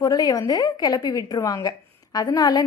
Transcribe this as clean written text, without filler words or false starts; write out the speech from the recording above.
புரளியை வந்து கிளப்பி விட்டுருவாங்க. அதனால.